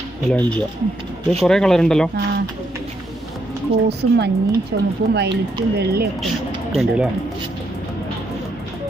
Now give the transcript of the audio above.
എലാഞ്ചിയ. ഇത് കുറേ കളറുണ്ടല്ലോ. റോസും മഞ്ഞയും ചുമപ്പും വയലറ്റും വെള്ളയൊക്കെ ഉണ്ട് അല്ലേ?